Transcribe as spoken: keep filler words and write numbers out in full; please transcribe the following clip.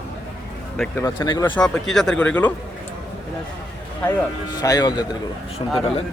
দেখতে পাচ্ছেন এগুলো সব কি জাতের গরু এগুলো? সাইওয়াল জাতের গরু, শুনতে পারলেন।